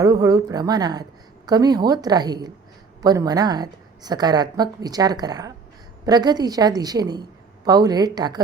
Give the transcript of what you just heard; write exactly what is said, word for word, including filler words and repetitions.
हळूहळू प्रमाणात कमी होत राहील, पण मनात सकारात्मक विचार करा. प्रगतीच्या दिशेने पाऊले टाकत.